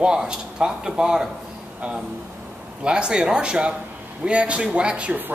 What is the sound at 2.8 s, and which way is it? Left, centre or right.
Speech, centre.